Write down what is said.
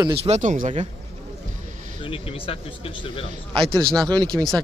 Necha pul aytyapmiz, aka? 12 800 kelishtirib beramiz. Aytilish narxi 12.